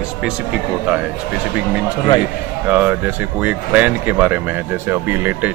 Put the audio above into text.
Specific होता है। Specific means कि जैसे कोई एक ट्रेंड के बारे में है, जैसे अभी लेटेस्ट।